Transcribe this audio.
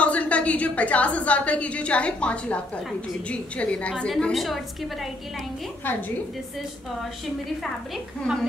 का कीजिए, 50,000 का कीजिए, चाहे 5 लाख का कीजिए। जी चलिए नेक्स्ट then हम शर्ट्स की वैरायटी लाएंगे। हाँ जी। This is shimmery fabric. हमने।